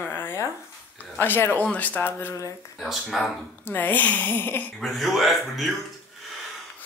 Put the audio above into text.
Aan, ja? Ja. Als jij eronder staat, bedoel ik. Ja, als ik hem aandoe. Nee. Ik ben heel erg benieuwd.